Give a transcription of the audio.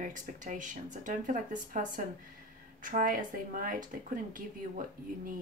Expectations. I don't feel like this person, try as they might, they couldn't give you what you need.